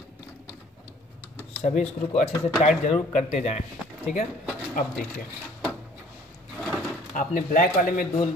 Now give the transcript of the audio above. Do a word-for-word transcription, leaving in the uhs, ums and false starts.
सभी स्क्रू को अच्छे से टाइट ज़रूर करते जाएं, ठीक है। अब देखिए आपने ब्लैक वाले में दो।